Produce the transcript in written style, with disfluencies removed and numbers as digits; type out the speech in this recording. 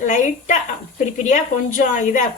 லைட்டாக பிரி பிரியாக கொஞ்சம் இதாக.